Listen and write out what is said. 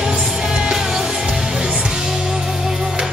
Yourself.